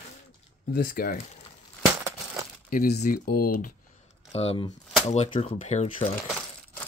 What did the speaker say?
This guy. It is the old electric repair truck.